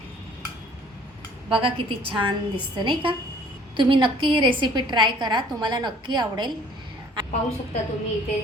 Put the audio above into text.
बघा किती छान दिसतं नाही का? तुम्ही नक्की ही रेसिपी ट्राय करा, तुम्हाला नक्की आवडेल. पाहू शकता तुम्ही इथे.